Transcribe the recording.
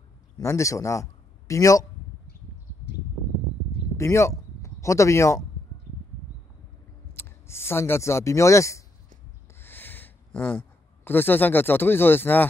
なんでしょうな。微妙。微妙。ほんと微妙。3月は微妙です。うん。今年の3月は特にそうですな。